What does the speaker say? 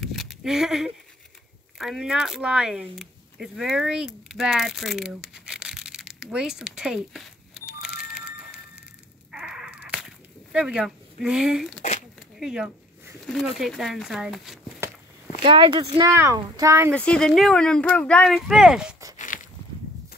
I'm not lying. It's very bad for you. Waste of tape. There we go. Here you go. You can go tape that inside. Guys, it's now time to see the new and improved Diamond Fist.